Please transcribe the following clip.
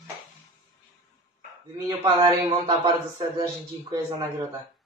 W imieniu pana Reymonta bardzo serdecznie dziękuję za nagrodę.